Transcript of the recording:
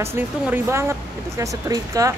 Sleeve tuh ngeri banget, itu kayak setrika.